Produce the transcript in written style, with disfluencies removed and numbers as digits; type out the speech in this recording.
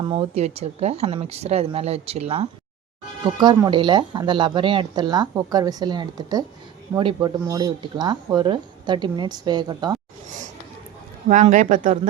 நம்ம ஊற்றி வச்சுருக்க அந்த மிக்சரை அது மேலே வச்சிடலாம். குக்கர் மூடியில் அந்த லப்பரையும் எடுத்துடலாம். குக்கர் விசிலையும் எடுத்துகிட்டு மூடி போட்டு மூடி விட்டுக்கலாம். ஒரு 30 மினிட்ஸ் வேகட்டும். வாங்க இப்போ திறந்து.